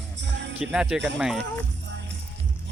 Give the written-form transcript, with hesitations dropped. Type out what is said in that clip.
คลิปหน้าเจอกันใหม่